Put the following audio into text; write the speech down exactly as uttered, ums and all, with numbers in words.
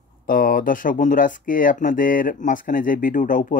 তো দর্শক বন্ধুরা, আজকে আপনাদের মাঝখানে যে ভিডিওটা উপহার